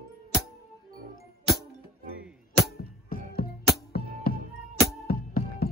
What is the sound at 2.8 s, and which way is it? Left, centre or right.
Music, left.